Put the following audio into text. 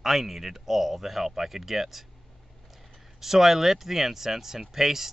I needed all the help I could get. So I lit the incense and paced